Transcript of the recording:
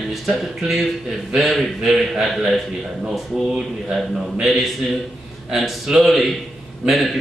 We started to live a very, very hard life. We had no food, we had no medicine, and slowly many people.